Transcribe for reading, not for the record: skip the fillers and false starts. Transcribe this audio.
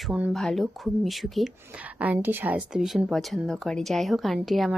ভীষণ ভালো, খুব মিশুকে। আন্টি সাজতে ভীষণ পছন্দ করে। যাই হোক, আন্টির আমার।